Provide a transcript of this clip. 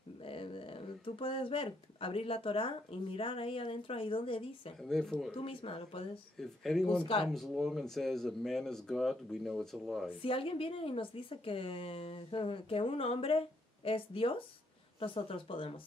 Tú puedes ver, abrir la Torah y mirar ahí adentro, ahí donde dice. And therefore, Tú misma lo puedes if anyone buscar. Comes along and says a man is God, we know it's a lie. Si alguien viene y nos dice que un hombre es Dios, nosotros podemos.